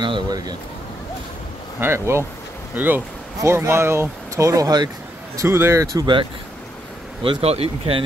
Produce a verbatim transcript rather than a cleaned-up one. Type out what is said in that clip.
Another word again. All right, well, here we go. Four mile total hike, two there, two back. What is it called? Eaton Canyon.